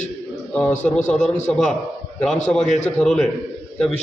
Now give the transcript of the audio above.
सर्वसाधारण सभा, ग्रामसभा घ्यायचं ठरवलं आहे. त्या.